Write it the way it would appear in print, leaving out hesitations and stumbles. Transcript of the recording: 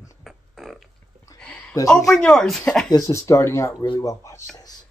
Open yours! This is starting out really well. Watch this.